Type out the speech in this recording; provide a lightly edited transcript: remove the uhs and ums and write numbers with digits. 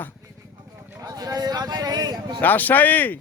Rajshahi.